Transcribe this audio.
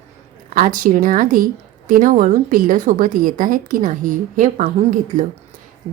आत शिरण्याआधी तिनं वळून पिल्लंसोबत येत आहेत की नाही हे पाहून घेतलं.